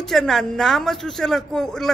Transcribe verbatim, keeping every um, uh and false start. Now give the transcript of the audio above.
Na nama su se lahko,